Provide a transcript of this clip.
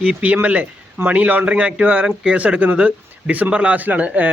ഈ PMLA money laundering act പ്രകാരം കേസെടുക്കുന്നത് December ലാസ്റ്റിലാണ്.